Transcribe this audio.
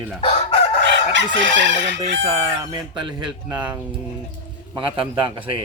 Nila. At the same time, maganda yun sa mental health ng mga tandang kasi.